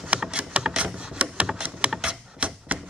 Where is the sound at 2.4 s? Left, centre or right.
Right.